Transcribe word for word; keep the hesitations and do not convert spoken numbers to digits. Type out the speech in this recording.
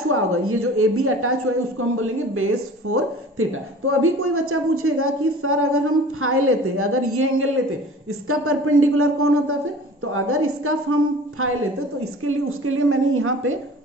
हुआ होगा, ये जो A B attach हुआ है उसको हम बोलेंगे base four theta. तो अभी कोई बच्चा पूछेगा कि सर अगर हम फाई लेते, अगर ये एंगल लेते, इसका परपेंडिकुलर कौन होता फिर? तो अगर इसका हम फाई लेते तो इसके लिए उसके लिए मैंने यहाँ पे।